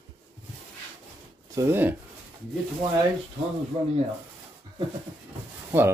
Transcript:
So there. You get to my age, time is running out. Well,